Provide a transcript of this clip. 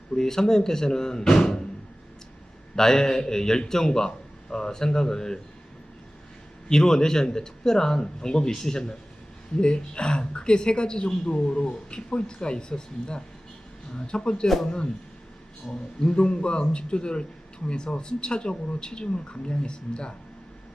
우리 선배님께서는 나의 열정과 생각을 이루어내셨는데 특별한 방법이 있으셨나요? 예, 크게 세 가지 정도로 키포인트가 있었습니다. 첫 번째로는 운동과 음식 조절을 통해서 순차적으로 체중을 감량했습니다.